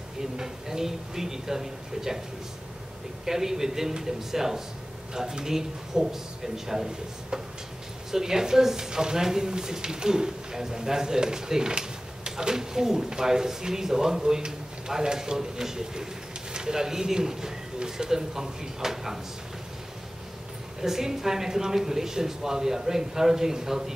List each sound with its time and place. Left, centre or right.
0.2 s speech: centre
3.3 s speech: centre
8.1 s speech: centre
20.8 s speech: centre